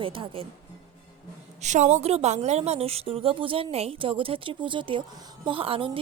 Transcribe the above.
হয়ে থাকেন। সমগ্র বাংলার মানুষ দুর্গাপূজার ন্যায় জগদ্ধাত্রী পুজোতেও মহা আনন্দিত।